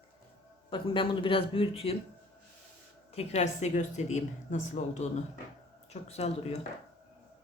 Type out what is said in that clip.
Bakın ben bunu biraz büyüteyim. Tekrar size göstereyim nasıl olduğunu. Çok güzel duruyor.